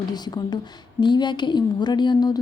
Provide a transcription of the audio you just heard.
ಊದಿಸಿಕೊಂಡು, ನೀವ್ಯಾಕೆ ಈ ಮೂರಡಿ ಅನ್ನೋದು.